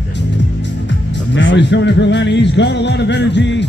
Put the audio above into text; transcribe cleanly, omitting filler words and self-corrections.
Now he's coming in for landing. He's got a lot of energy.